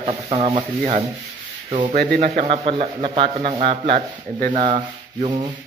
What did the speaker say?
Tapos na nga masilyahan. So pwede na siyang lapatan ng flat, and then yung